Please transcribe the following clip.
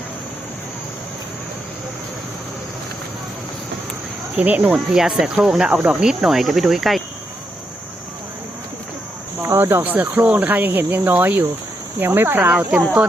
ทีนี้หนุนพญาเสือโคร่งนะออกดอกนิดหน่อยเดี๋ยวไปดูใกล้ๆอ๋อดอกเสือโคร่งนะคะ ยังเห็นยังน้อยอยู่ ยังไม่พราวเต็มต้น